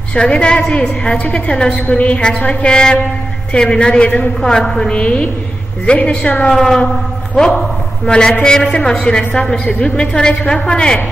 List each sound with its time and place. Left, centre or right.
0.1 s a woman's voice: centre
4.4 s a woman's voice: centre
6.5 s a sound: centre
7.3 s a man's voice: centre